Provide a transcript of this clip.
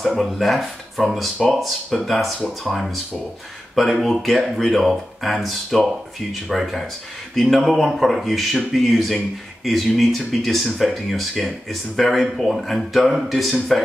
That were left from the spots, but that's what time is for. But it will get rid of and stop future breakouts. The number one product you should be using is you need to be disinfecting your skin. It's very important, and don't disinfect.